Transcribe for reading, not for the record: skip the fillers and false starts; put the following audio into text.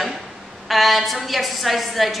And some of the exercises that I do.